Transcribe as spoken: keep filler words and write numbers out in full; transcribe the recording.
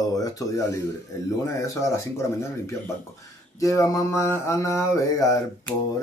Esto día libre. El lunes, eso a las cinco de la mañana, limpiar barco. Lleva mamá a navegar por